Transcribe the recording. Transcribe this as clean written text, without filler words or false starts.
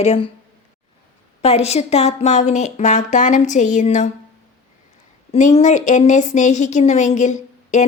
വരും. പരിശുദ്ധാത്മാവിനെ വാഗ്ദാനം ചെയ്യുന്നു. നിങ്ങൾ എന്നെ സ്നേഹിക്കുന്നുവെങ്കിൽ.